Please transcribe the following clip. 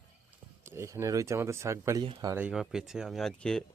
এখানে রয়েছে আমাদের শাক বাড়ি, আর এইভাবে পেছে। আমি আজকে।